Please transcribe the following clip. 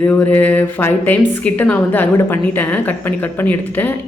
இது ஒரு 5 டைம்ஸ் கிட்ட நான் வந்து அறுவடை பண்ணிட்டேன். கட் பண்ணி கட் பண்ணி எடுத்துட்டேன்.